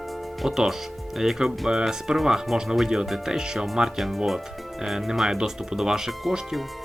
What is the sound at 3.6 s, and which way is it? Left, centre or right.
Speech, centre.